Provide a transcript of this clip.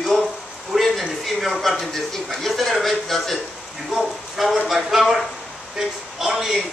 Go put in the female part in the stigma. Just a little bit, that's it. You go flower by flower, takes only.